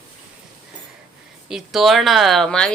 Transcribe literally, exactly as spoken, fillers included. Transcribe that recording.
ಈ ತೋರಣ ಮಾವಿ.